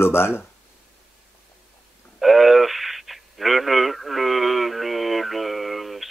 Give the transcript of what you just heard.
Global? Le